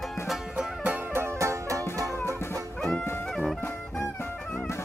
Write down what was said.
(no speech)